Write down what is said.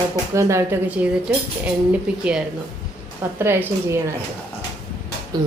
പൊക്കുകയും താഴ്ത്തൊക്കെ ചെയ്തിട്ട് എണ്ണിപ്പിക്കുകയായിരുന്നു. 10 പ്രാവശ്യം ചെയ്യണമായിരുന്നു.